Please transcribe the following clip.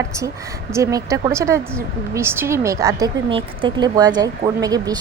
পারছি যে মেঘটা করেছে এটা বৃষ্টিরই মেঘ। আর দেখবে মেঘ দেখলে বোঝা যায় কোন মেঘে বৃষ্টি।